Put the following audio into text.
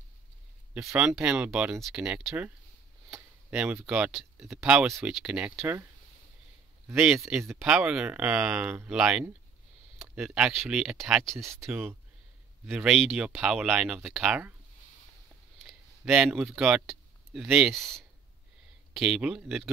The front panel buttons connector. Then we've got the power switch connector. This is the power line that actually attaches to the radio power line of the car. Then we've got this cable that